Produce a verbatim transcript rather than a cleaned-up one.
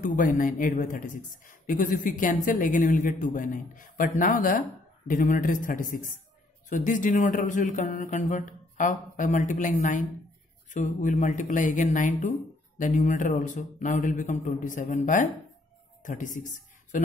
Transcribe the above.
two by nine, eight by thirty-six, because if we cancel again we will get two by nine. But now the denominator is thirty-six. So this denominator also will con convert. How? By multiplying nine. So we will multiply again nine to the numerator also. Now it will become twenty-seven by thirty-six. So